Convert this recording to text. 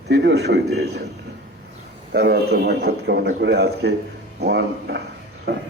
তিনিও শহীদ হয়েছেন। তার আত্মার মাগফিরাত কামনা করে আজকে মহান।